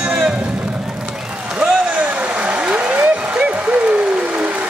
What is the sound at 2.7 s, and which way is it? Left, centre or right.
Applause, right.